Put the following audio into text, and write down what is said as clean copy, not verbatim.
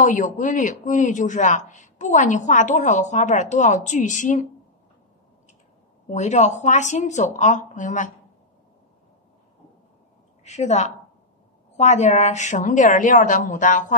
有规律，规律就是啊，不管你画多少个花瓣，都要聚心，围着花心走啊，朋友们。是的，画点省点料的牡丹，画。